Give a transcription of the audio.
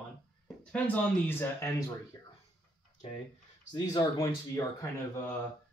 Depends on these ends right here. Okay, so these are going to be our kind of